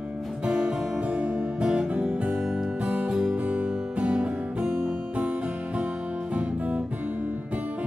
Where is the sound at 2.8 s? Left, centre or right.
Right.